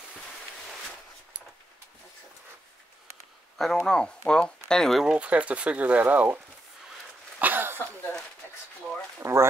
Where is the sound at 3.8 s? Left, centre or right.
Centre.